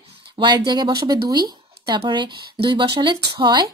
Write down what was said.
ওয়াইয়ের জায়গায় বসাবে 2, তারপরে 2 বসালে 6।